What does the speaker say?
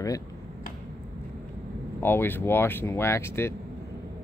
Of it. Always washed and waxed it.